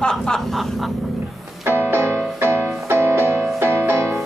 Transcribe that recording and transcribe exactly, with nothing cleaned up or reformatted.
(no speech)